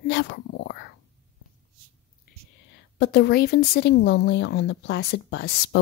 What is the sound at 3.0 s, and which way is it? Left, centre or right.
A woman's voice, left.